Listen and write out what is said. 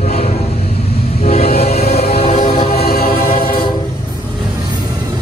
(no speech)